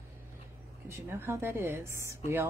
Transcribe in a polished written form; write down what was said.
Because you know how that is. We all